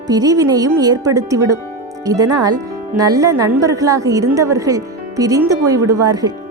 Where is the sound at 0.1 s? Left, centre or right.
Centre.